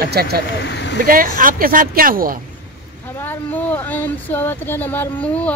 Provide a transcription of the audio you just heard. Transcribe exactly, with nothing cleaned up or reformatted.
अच्छा अच्छा बेटा, आपके साथ क्या हुआ? हमार मुँह, हम सोवत रहन, हमार मुँह।